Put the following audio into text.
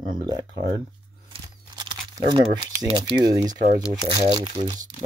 Remember that card. I remember seeing a few of these cards which I had, which was